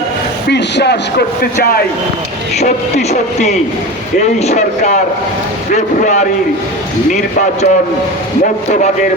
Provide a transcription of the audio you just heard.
বিশ্বাস করতে চাই, সত্যি সত্যি এই সরকার ফেব্রুয়ারির নির্বাচন মধ্যভাগের।